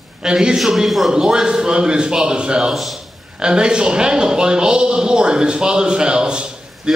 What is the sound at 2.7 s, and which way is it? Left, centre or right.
Speech, centre.